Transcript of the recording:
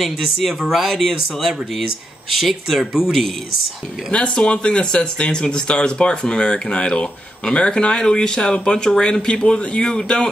To see a variety of celebrities shake their booties. And that's the one thing that sets Dancing with the Stars apart from American Idol. On American Idol, you just have a bunch of random people that you don't